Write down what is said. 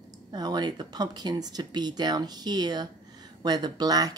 I wanted the pumpkins to be down here where the black